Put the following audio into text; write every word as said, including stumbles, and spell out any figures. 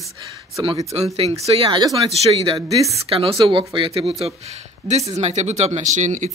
Some of its own things. So yeah, I just wanted to show you that this can also work for your tabletop. This is my tabletop machine. It's